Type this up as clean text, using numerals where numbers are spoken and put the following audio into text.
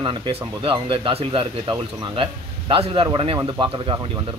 நான் பேசும்போது அவங்க தாசில்தாருக்கு தகவல் சொன்னாங்க. தாசில்தார் உடனே வந்து பார்க்கறதுக்காக வேண்டி வந்திருந்தாங்க.